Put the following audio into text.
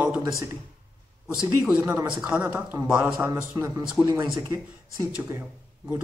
Out of the city. उस city को जितना तुम्हें सिखाना था, तुम 12 साल में तुमने स्कूलिंग वहीं से किए, सीख चुके हो। Go to